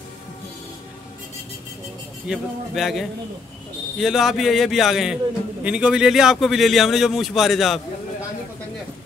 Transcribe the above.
ये बैग है, ये लो आप, ये भी आ गए हैं, इनको भी ले लिया, आपको भी ले लिया हमने जो मुँह छुपा रहे थे आप।